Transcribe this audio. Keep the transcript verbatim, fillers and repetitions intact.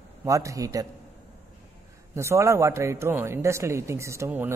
Water heater. இந்த solar water ஹீட்டரும் industrial heating சிஸ்டமும் ஒன்று.